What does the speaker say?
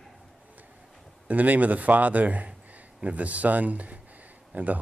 In the name of the Father, and of the Son, and of the